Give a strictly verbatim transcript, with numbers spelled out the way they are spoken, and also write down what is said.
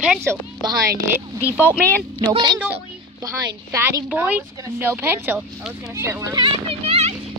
Pencil. Behind it, Default Man, no pencil. Behind Fatty Boy, no pencil. I was gonna sit around.